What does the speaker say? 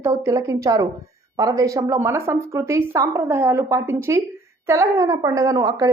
తిలకించారు. పరదేశంలో మన సంస్కృతి సాంప్రదాయాలు పాటించి తెలంగాణ పండుగను అక్కడి.